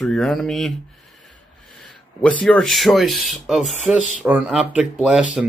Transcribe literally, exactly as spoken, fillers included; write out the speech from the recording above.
Through your enemy with your choice of fists or an optic blast in